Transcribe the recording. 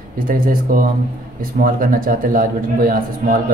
इस तरीके से इसको हम स्मॉल करना चाहते हैं, लार्ज बटन को यहाँ से स्मॉल कर।